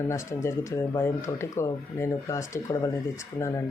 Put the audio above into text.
నష్టం జరుగుతుందని భయంతో నేను ప్లాస్టిక్ కొడవలిని తెచ్చుకున్నానండి.